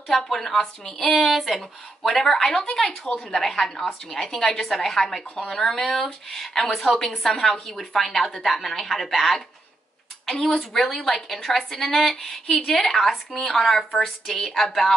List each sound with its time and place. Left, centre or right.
0.1 s speech: centre